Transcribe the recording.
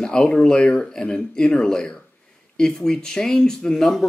An outer layer and an inner layer. If we change the number